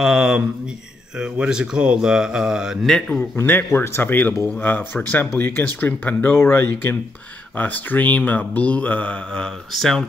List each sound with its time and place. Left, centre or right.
0.0 s speech: centre
2.9 s speech: centre
3.3 s speech: left; by 10.0 s centre